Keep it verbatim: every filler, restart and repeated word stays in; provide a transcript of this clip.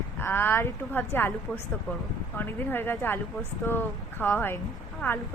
আর একটু ভাবছি আলু পোস্ত করবো, অনেকদিন হয়ে গেছে আলু পোস্ত খাওয়া হয়নি। আলু।